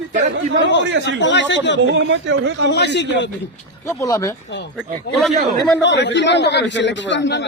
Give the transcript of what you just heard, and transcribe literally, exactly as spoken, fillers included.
কিমান কৰি আছিল? বহু সময় তেওঁৰ হৈ কাম কৰিছিল আপুনি। কিয় পলামে? কিমান টকা কিমান টকা দিছিলে? কিমান?